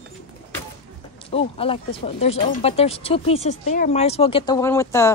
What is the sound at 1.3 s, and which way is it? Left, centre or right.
Speech, centre.